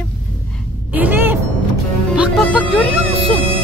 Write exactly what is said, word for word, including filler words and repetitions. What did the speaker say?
Elif. Bak bak bak, görüyor musun?